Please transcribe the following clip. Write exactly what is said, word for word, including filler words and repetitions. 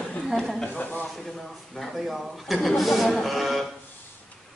Not laughing enough, now they are. uh,